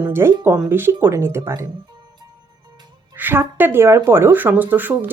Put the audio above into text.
অনুযায়ী কম বেশি করে নিতে পারেন। শাকটা দেওয়ার পরেও সমস্ত সবজি।